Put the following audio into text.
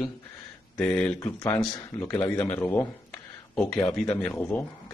Del Club Fans Lo que la vida me robó, o que a vida me robó.